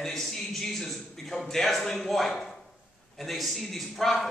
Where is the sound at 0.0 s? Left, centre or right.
Centre.